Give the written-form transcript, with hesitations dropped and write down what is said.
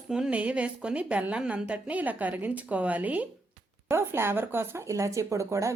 Spoon నెయ్యి వేసుకొని బెల్లాన్ని అంతటిని ఇలా కరిగించుకోవాలి. ఫ్లేవర్ కోసం ఇలాచీ పొడి కూడా.